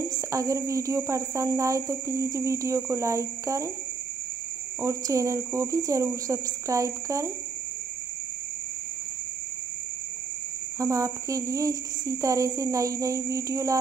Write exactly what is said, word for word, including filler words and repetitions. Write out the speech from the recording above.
अगर वीडियो पसंद आए तो प्लीज़ वीडियो को लाइक करें और चैनल को भी ज़रूर सब्सक्राइब करें। हम आपके लिए इसी तरह से नई नई वीडियो ला।